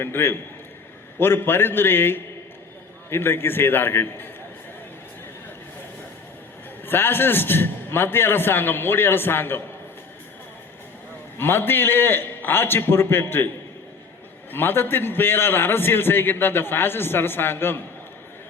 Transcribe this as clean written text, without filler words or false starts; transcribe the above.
என்று ஒரு பரிந்துரையை இன்றைக்கு செய்தார்கள். பாசிஸ்ட் மத்திய அரசாங்கம், மோடி அரசாங்கம் மத்தியிலே ஆட்சி பொறுப்பேற்று மதத்தின் பெயரால் அரசியல் செய்கின்ற அந்த பாசிஸ்ட் அரசாங்கம்.